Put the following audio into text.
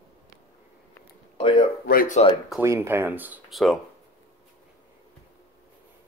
Oh yeah, right side, clean pans, so.